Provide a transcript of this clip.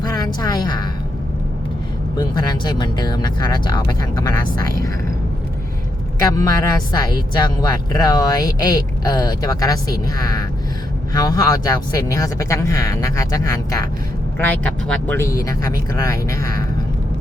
พระลานชัยค่ะ บึงพระลานชัยเหมือนเดิมนะคะ เราจะออกไปทางกำมะลาไสยค่ะ กำมะลาไสยจังหวัดร้อยเอยจังหวัดกาฬสินธุ์ค่ะ เฮาออกจากเส้นนี้เราจะไปจังหารนะคะ จังหารกะใกล้กับทวัดบุรีนะคะ ไม่ไกลนะคะ